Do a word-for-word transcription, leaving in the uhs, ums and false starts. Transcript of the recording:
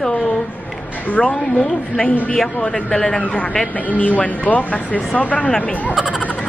So, wrong move na hindi ako nagdala ng jacket na iniwan ko kasi sobrang lamig.